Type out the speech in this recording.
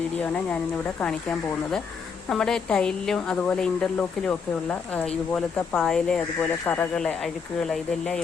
Video ആണ് ഞാനിന്നിവിടെ കാണിക്കാൻ പോകുന്നത്. നമ്മുടെ ടൈലിലും അതുപോലെ ഇന്റർലോക്കിലും ഒക്കെയുള്ള ഇതുപോലത്തെ പായല്, അതുപോലെ കറകൾ, അഴുക്കുകൾ ഇതെല്ലാം.